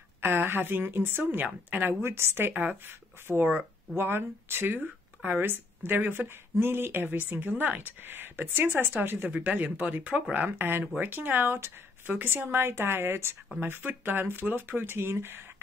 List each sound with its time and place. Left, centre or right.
0.2 s speech: right
2.6 s speech: right
2.9 s speech: right